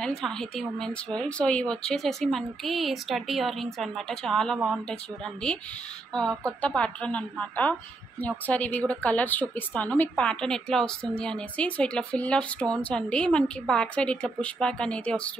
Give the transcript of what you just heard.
Sahithi women's world. So ఇవి వచ్చేసేసి మనకి stud ear rings అనమాట. చాలా బాగుంటాయి చూడండి. కొత్త ప్యాటర్న్ అనమాట. నేను ఒకసారి ఇవి కూడా కలర్స్ చూపిస్తాను మీకు, ప్యాటర్న్ ఎట్లా వస్తుంది అనేసి. సో ఇట్లా full of stones అండి. మనకి బ్యాక్ సైడ్ ఇట్లా పుష్ బ్యాక్ అనేది వస్తుంది.